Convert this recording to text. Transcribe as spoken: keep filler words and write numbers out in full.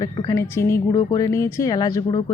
একটুখানি চিনি গুঁড়ো করে নিয়েছি, এলাচ গুঁড়ো।